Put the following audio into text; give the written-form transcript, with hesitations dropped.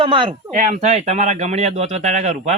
તમારું. એમ થાય તમારા ગમણિયા દોત વતાડ્યા કર ઉભા.